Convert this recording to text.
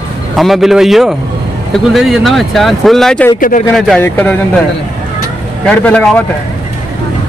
हमें बिलवइयो। ये कुल दे दीजिए ना चार। कुल नहीं चाहिए, एक दर्जन चाहिए, एक दर्जन दे। कै रुपये लगावत है?